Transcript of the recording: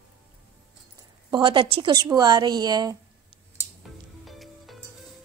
बहुत अच्छी खुशबू आ रही है।